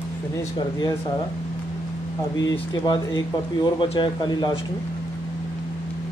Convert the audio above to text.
Finish कर दिया है सारा। अभी इसके बाद एक पपी और बचा है खाली लास्ट में।